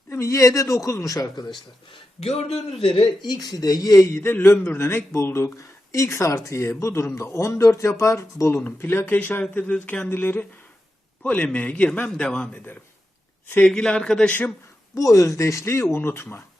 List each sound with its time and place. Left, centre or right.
0.1 s a man's voice: left
2.9 s a man's voice: left
9.4 s a man's voice: centre
13.7 s a man's voice: centre
14.9 s a man's voice: left